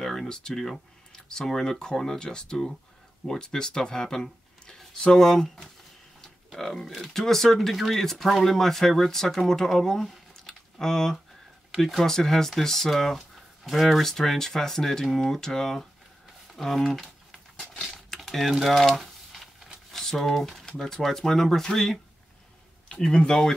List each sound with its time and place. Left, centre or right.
0.0 s speech: centre
16.5 s a sound: centre
18.5 s speech: centre
18.9 s a sound: centre
19.9 s speech: centre
20.6 s speech: centre
23.1 s speech: centre